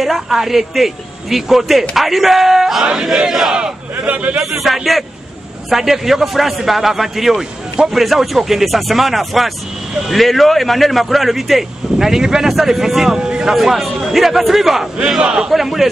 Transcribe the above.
Arrêté ligoté alime SADC. SADC yoko France, baaventurier oyo, mpo président oki kokende essentiellement na France. Lelo Emmanuel Macron alobi te, nalingi mpe nasala visite na France. UDPS viva! Lokola mbula.